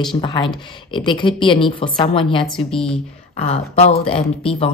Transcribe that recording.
Behind it. There could be a need for someone here to be bold and be vulnerable.